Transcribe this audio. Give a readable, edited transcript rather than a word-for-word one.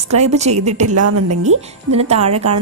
subscribe ചെയ്തിട്ടില്ല എന്നുണ്ടെങ്കിൽ ഇതിന് താഴെ കാണുന്ന